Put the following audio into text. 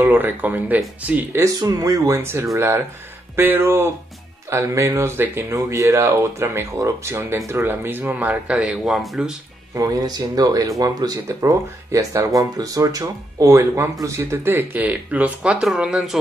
Lo recomendé. Sí, es un muy buen celular, pero al menos de que no hubiera otra mejor opción dentro de la misma marca de OnePlus, como viene siendo el OnePlus 7 Pro y hasta el OnePlus 8 o el OnePlus 7T, que los cuatro rondan.